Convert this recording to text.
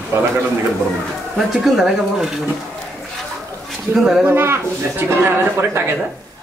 पाला काढून निघेल बरोबर. नाही, चिकन झालं का बघा, चिकन झालं का बघा. चिकन झालं तर परत टाकायचं.